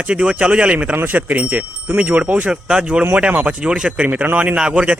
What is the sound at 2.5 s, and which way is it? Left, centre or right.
Speech, centre.